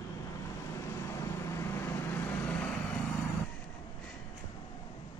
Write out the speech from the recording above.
(no speech)